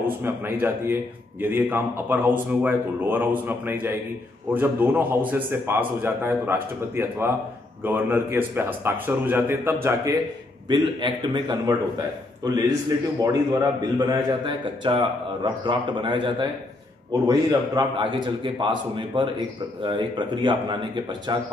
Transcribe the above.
House में अपनाई जाती है। यदि ये काम अपर हाउस में हुआ है तो लोअर हाउस में अपनाई जाएगी, और जब दोनों हाउसेस से पास हो जाता है तो राष्ट्रपति अथवा गवर्नर के इस पर हस्ताक्षर हो जाते हैं, तब जाके बिल एक्ट में कन्वर्ट होता है। तो लेजिस्लेटिव बॉडी द्वारा बिल बनाया जाता है, कच्चा रफ ड्राफ्ट बनाया जाता है और वही रफ ड्राफ्ट आगे चल के पास होने पर एक प्रक्रिया अपनाने के पश्चात।